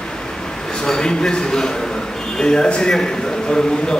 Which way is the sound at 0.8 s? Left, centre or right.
Centre.